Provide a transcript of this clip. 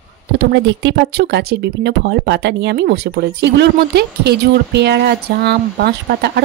তো তোমরা দেখতেই পাচ্ছ গাছের বিভিন্ন ফল পাতা নিয়ে আমি বসে পড়েছি। এগুলোর মধ্যে খেজুর, পেয়ারা, জাম, বাঁশ পাতা আরো।